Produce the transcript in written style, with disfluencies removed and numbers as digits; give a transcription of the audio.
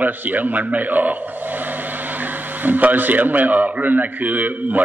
แล้วเสียงมันไม่ออก พอเสียงไม่ออกแล้วนั่นคือหมด